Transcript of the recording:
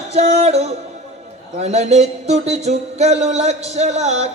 చాడు తన నెత్తుటి చుక్కలు లక్షల.